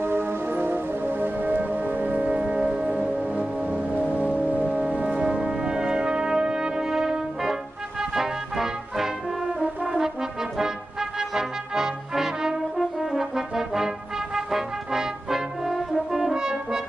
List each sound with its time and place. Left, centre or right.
0.0 s music: right
3.9 s music: left
4.2 s music: right
4.7 s brass instrument: right; by 7.5 s centre
8.0 s music: centre
10.6 s music: centre
16.1 s french horn: centre
16.3 s french horn: centre